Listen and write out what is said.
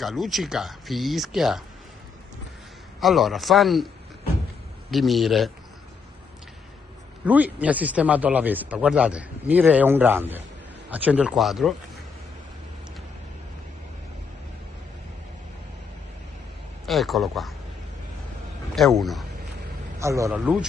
Lucica, fischia. Allora, fan di Mire. Lui mi ha sistemato la Vespa, guardate, Mire è un grande. Accendo il quadro. Eccolo qua. È uno. Allora, luce.